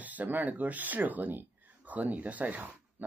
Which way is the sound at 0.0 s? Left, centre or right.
Right.